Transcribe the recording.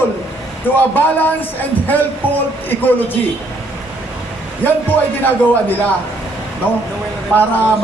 To a balanced and helpful ecology. Yan po ay ginagawa nila, no? Para